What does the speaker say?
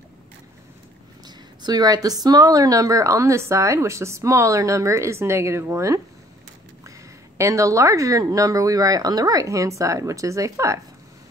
So we write the smaller number on this side, which the smaller number is negative 1. And the larger number we write on the right-hand side, which is a 5.